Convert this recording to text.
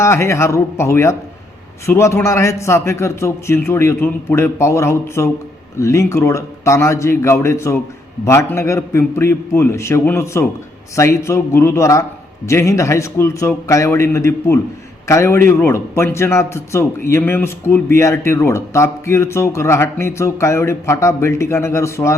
आहे हा रूट पाहूयात. सुरुवात होणार आहे चाफेकर चौक चिंचवड येथून, पुढे पॉवर हाऊस चौक, link road, Tanaji Gawade चौक, भाटनगर पिंपरी पूल, शगुन चौक, साई चौक गुरुद्वारा, जय हिंद हायस्कूल चौक, काळेवाडी नदी पूल, काळेवाडी रोड, पंचनाथ चौक, MM school, BRT road, Tapkir चौक, रहाटणी चौक, काळेवाडी फाटा, बेलटिकानगर 16.